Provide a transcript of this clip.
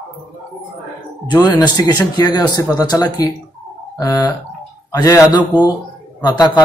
जो इन्वेस्टिगेशन किया गया उससे पता चला कि अजय यादव को प्रातःकाल।